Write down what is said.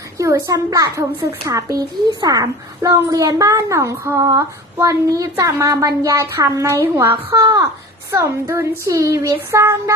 อยู่ชั้นประถมศึกษาปีที่ 3 โรงเรียนบ้านหนองคอ วันนี้จะมาบรรยายธรรมในหัวข้อ สมดุลชีวิตสร้าง